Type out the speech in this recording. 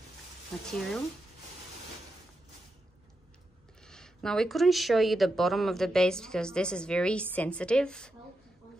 Material. Now we couldn't show you the bottom of the base because this is very sensitive.